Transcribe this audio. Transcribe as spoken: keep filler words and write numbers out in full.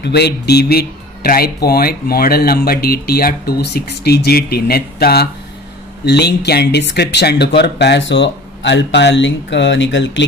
Weight D V tripod, model number D T R two sixty G T. ನೆತ್ತ link and description ಕೊರ್ಪೆ. So ಅಲ್ಪ link ನಿಗಲ್ click.